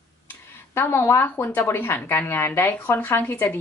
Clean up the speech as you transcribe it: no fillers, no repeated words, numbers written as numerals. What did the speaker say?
แต้วมองว่าคุณจะบริหารการงานได้ค่อนข้างที่จะดี